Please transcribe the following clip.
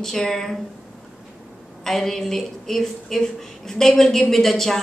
Sure, I really, if they will give me the chance.